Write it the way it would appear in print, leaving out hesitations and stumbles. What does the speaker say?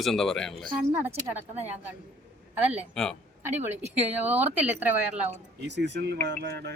എന്താ പറയാനുള്ളത്? കണ്ണടച്ച് കിടക്കുന്ന ഞാൻ കണ്ടു, അതല്ലേ? ആ. അടിപൊളി. ഓർത്തില്ല ഇത്ര വൈറലാവുന്നു. ഈ സീസണിൽ വൈറലായ.